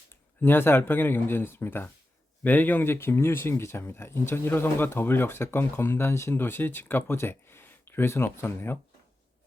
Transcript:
안녕하세요. 알파견의 경제뉴스입니다. 매일경제 김유신 기자입니다. 인천 1호선과 더블 역세권 검단 신도시 집값 호재. 조회수는 없었네요.